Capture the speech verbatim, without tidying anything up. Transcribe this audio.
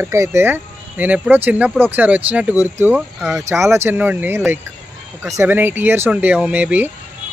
అయితే నేను ఎప్పుడో చిన్నప్పుడు ఒకసారి వచ్చినట్టు గుర్తు, చాలా చిన్నోడిని, లైక్ ఒక seven eight years ఉంటాయేమో మేబీ.